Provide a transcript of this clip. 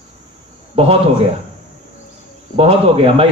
बहुत हो गया, बहुत हो गया। मैं।